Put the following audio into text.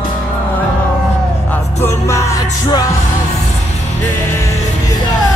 I put my trust in you.